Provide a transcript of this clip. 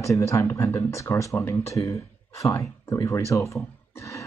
In the time dependence corresponding to phi that we've already solved for.